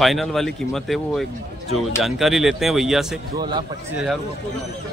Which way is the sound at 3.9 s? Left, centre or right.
Centre.